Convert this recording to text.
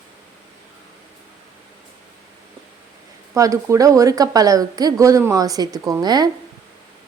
இப்போ அது கூட 1 கப் அளவுக்கு கோதுமை மாவு சேர்த்துக்கோங்க.